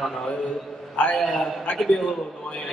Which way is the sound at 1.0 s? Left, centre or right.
Left.